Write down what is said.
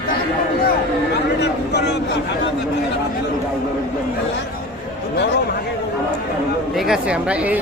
ঠিক আছে, আমরা এই।